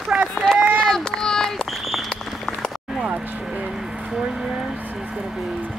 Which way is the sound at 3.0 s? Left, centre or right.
Right.